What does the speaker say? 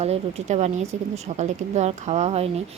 রুটিটা বানিয়েছি, কিন্তু সকালে কিন্তু আর খাওয়া হয়নি।